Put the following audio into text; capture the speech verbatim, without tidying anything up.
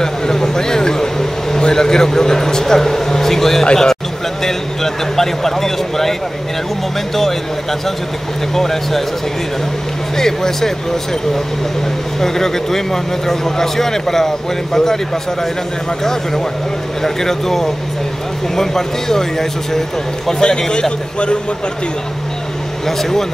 A los compañeros y bueno, el arquero creo que tuvo su cargo. Cinco días de descanso, un plantel durante varios partidos, por ahí en algún momento el cansancio te, te cobra esa, esa seguidilla, ¿no? Sí, puede ser, puede ser, pero yo creo que tuvimos nuestras ocasiones para poder empatar y pasar adelante en el marcador, pero bueno, el arquero tuvo un buen partido y a eso se ve todo. ¿Cuál fue la que gritaste? Jugaron un buen partido. La segunda.